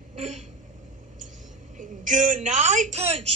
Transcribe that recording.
Good night,